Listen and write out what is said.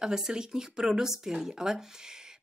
A veselých knih pro dospělý, ale